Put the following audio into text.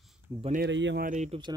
बने रहिए हमारे यूट्यूब चैनल।